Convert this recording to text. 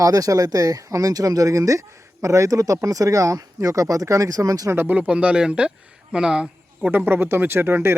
ఆదేశాలు అయితే అందించడం జరిగింది. మరి రైతులు తప్పనిసరిగా ఈ యొక్క పథకానికి సంబంధించిన డబ్బులు పొందాలి అంటే మన కూటమి ప్రభుత్వం ఇచ్చేటువంటి